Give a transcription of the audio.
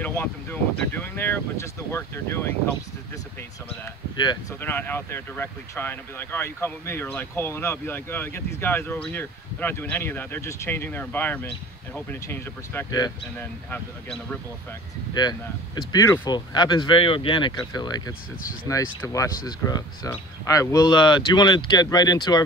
Don't want them doing what they're doing there, but just the work they're doing helps to dissipate some of that. Yeah. So they're not out there directly trying to be like, all right, you come with me, or like calling up, be like, oh, get these guys, they're over here. They're not doing any of that. They're just changing their environment and hoping to change the perspective and then have, again, the ripple effect from that. It's beautiful. Happens very organic, I feel like. It's just nice to watch this grow. So, all right, well, do you want to get right into our